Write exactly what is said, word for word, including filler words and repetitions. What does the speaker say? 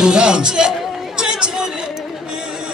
Icecekere.